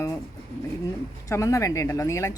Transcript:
ചുമന്ന വെണ്ടയുണ്ടല്ലോ, നീളം.